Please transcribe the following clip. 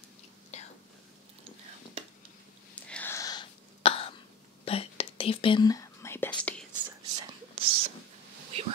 No. But they've been my besties since we were